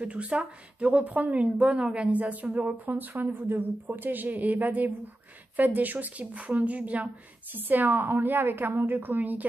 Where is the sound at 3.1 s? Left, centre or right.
Right.